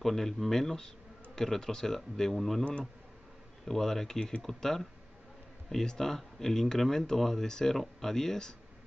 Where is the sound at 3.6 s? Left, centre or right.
Centre.